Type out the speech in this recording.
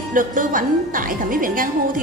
Được tư vấn tại thẩm mỹ viện Gangwhoo thì.